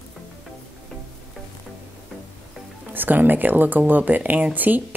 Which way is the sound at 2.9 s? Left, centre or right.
Right.